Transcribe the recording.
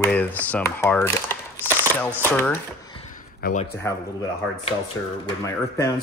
With some hard seltzer. I like to have a little bit of hard seltzer with my Earthbound.